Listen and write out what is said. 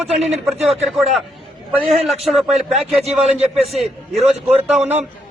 నిండిన ప్రతి ఒక్కరు కూడా 15 లక్షల రూపాయల ప్యాకేజీ ఇవ్వాలని చెప్పేసి ఈ రోజు కోరుతా ఉన్నాం.